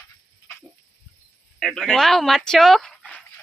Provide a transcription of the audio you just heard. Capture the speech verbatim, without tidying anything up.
Eto na guys. Wow, macho.